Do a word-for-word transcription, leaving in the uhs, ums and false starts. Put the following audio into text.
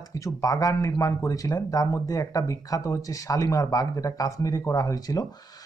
কিছু বাগান নির্মাণ করেছিলেন, তার মধ্যে একটা বিখ্যাত হচ্ছে শালিমার বাগ, যেটা কাশ্মীরে করা হয়েছিল।